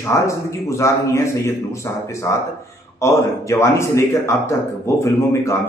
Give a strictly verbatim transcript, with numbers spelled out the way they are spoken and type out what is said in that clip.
खुशहाल जिंदगी गुजार रही हैं सैयद नूर साहब के साथ और जवानी से लेकर अब तक वो फिल्मों में काम।